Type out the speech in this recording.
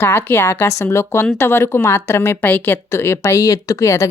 కాకి ఆకాశంలో కొంతవరకు మాత్రమే పై ఎత్తుకు.